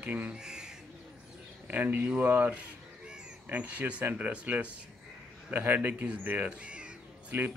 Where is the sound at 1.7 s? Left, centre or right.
Right.